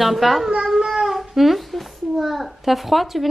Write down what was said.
Pas. Maman, froid. T'as froid? Tu veux